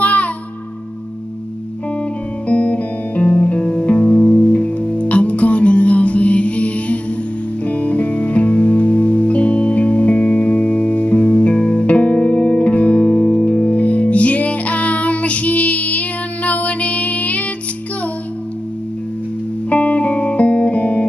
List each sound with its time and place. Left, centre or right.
0.0 s music: left
2.4 s music: left
19.7 s music: left